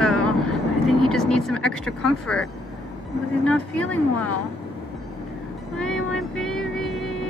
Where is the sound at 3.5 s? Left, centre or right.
Centre.